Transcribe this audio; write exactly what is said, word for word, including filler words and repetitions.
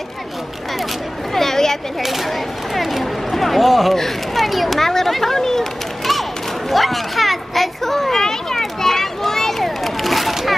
No, we opened hers. Whoa. My Little Pony. Hey, what has Oh, cool. I got that one.